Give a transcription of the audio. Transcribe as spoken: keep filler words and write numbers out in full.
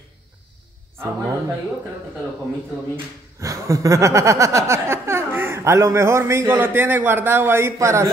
Ah, bueno, yo creo que te lo comiste, Domingo. A lo mejor Mingo lo tiene guardado ahí para...